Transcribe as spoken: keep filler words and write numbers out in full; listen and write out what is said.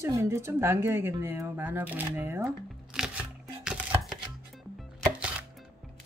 좀인데 좀 남겨야겠네요. 많아 보이네요.